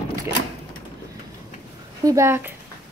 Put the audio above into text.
We back.